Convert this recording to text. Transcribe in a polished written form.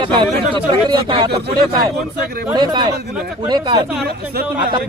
काय पुढची प्रक्रिया काय? आता पुढे काय, पुढे काय, पुढे काय आता?